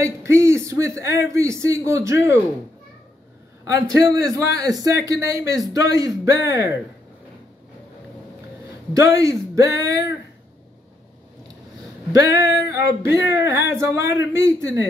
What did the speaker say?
Make peace with every single Jew until his second name is Dov Ber. Dov Ber. Bear, a bear has a lot of meat in it.